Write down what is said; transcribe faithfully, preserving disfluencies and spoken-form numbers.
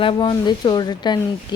బాగుంది చూడటానికి.